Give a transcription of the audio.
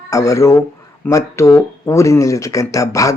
ಅವರು ಮತ್ತು ಊರಿನಲ್ಲಿರ್ತಕ್ಕಂಥ.